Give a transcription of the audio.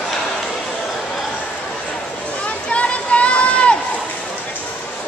Come on, Jonathan!